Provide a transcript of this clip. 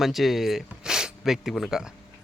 మంచి వ్యక్తి కనుక.